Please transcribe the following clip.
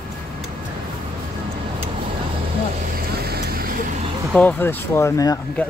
We'll go over this floor a minute and get